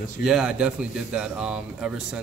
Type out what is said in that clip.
Yeah, I definitely did that. Ever since.